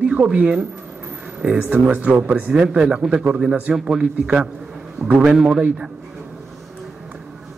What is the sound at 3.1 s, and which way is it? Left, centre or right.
A man's voice, right.